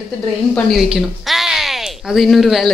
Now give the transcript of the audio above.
எடுத்து ட்ரெயின் பண்ணி வைக்கணும். அது இன்னொரு வேலை.